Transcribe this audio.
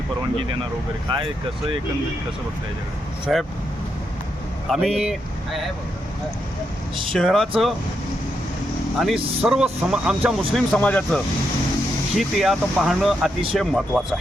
परवानगी देणार वगैरे, काय कसं एकंदरीत कसं बघता याच्याकडे? साहेब, आम्ही शहराचं आणि सर्व आमच्या मुस्लिम समाजाचं हित यात पाहणं अतिशय महत्त्वाचं आहे.